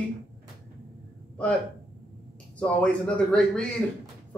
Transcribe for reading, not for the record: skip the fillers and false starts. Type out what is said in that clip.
But, as always, another great read.